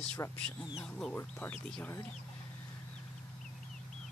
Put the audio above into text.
Disruption in the lower part of the yard.